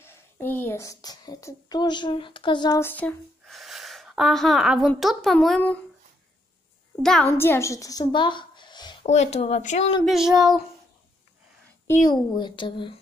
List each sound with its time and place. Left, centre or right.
0.0 s speech: centre
7.0 s a woman's voice: centre; by 10.0 s left
10.0 s a woman's voice: centre
12.1 s speech: centre